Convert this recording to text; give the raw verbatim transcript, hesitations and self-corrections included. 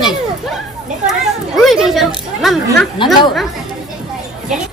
We will finish. Mom, mom, mom.